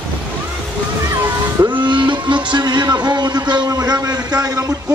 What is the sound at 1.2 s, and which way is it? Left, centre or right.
Speech, right.